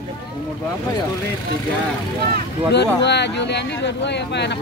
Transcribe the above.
Umur berapa ya? 3. 22. Juliandi 22 ya Pak, anak.